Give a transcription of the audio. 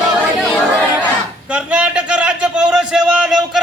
ಕರ್ನಾಟಕ ರಾಜ್ಯ ಪೌರ ಸೇವಾ ನೌಕರ.